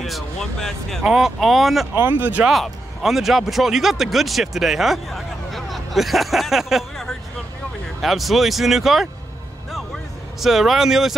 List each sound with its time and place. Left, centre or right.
0.0 s speech: centre
2.0 s speech: right
2.4 s speech: centre
10.4 s speech: centre